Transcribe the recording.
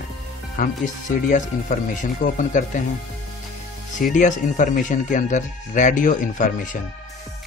हम इस CDS information को ओपन करते हैं। CDS information के अंदर रेडियो इंफॉर्मेशन।